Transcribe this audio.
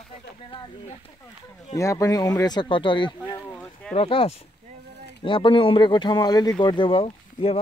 यहाँ पनि उम्रेछ कटरी। प्रकाश, यहाँ पनि उम्रेको ठाउँमा अलिअलि गरिदेऊ बाउ। यो।